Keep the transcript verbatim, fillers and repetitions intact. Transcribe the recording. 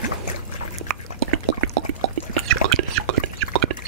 It's good, it's good, it's good.